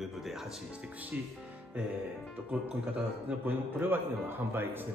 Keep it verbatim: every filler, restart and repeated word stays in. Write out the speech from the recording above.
で発信していくし、えー、とこういう方これは販売して。